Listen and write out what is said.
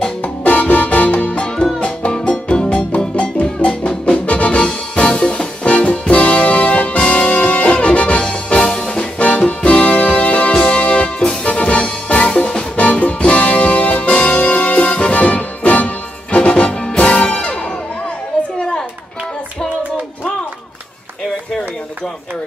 All right, let's give it up. That's Carlos on drum. Eric Curry on the drum. Eric.